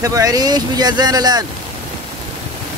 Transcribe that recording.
أبو عريش بجازان الآن.